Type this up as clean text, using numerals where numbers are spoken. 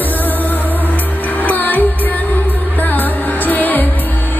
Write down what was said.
Mái tranh tàn che.